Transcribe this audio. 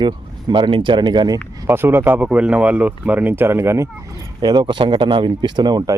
మరణించారని కానీ, పశువుల కాపుకు వెళ్ళిన వాళ్ళు మరణించారని కానీ ఏదో ఒక సంఘటన వినిపిస్తూనే ఉంటాయి.